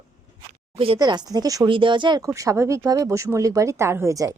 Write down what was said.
ওকে যাতে রাস্তা থেকে সরিয়ে দেওয়া যায় আর খুব স্বাভাবিকভাবে বসু মল্লিক বাড়ি তার হয়ে যায়।